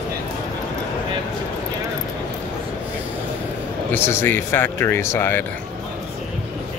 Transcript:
This is the factory side.